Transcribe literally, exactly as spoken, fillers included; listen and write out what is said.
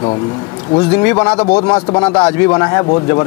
उस दिन भी बना था, बहुत मस्त बना था, आज भी बना है, बहुत ज़बरदस्त।